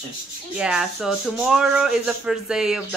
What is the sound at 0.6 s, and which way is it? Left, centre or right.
Speech, centre.